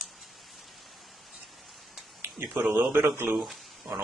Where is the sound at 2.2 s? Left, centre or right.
Right.